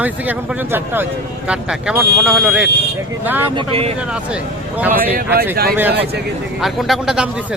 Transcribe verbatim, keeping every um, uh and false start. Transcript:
হয়েছে কি এখন পর্যন্ত? চারটা হয়েছে। চারটা। কেমন মনে হলো রেট? না, মোটামুটি রেট আছে, কম আছে। আছে, কমে আছে। আর কোনটা কোনটা দাম দিচ্ছেন?